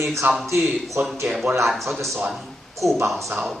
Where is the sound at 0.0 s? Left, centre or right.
Right.